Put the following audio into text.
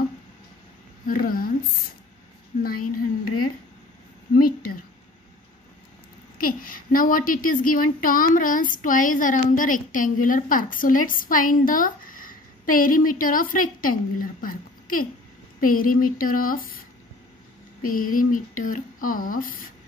Runs 900 meter. Okay, now what it is given? Tom runs twice around the rectangular park. So let's find the perimeter of rectangular park. Okay, perimeter of